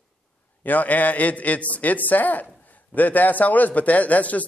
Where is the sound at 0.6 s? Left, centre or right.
Left.